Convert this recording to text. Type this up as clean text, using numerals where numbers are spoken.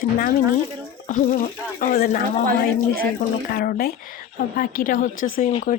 নামিনি, আমাদের নামা হয়নি যে কোনো কারণে। বাকিরা হচ্ছে সুইম।